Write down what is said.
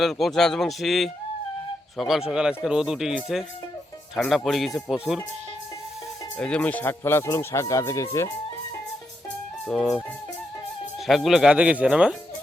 Coach Rajbanshi. সকাল সকাল আজকে রোদ উঠে গেছে, ঠান্ডা পড়ে গেছে প্রচুর। এই যে মুই শাক ফেলা চলুন, শাক গাছে গেছে, তো শাকগুলো গাছে গেছে না মা?